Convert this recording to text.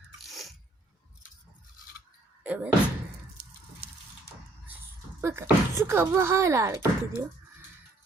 Evet. Bakın, şu kablo hala hareket ediyor.